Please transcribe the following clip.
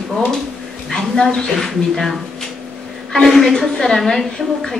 만나주셨습니다. 하나님의 첫사랑을 회복하게.